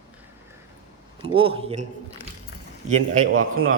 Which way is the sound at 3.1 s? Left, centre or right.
Right.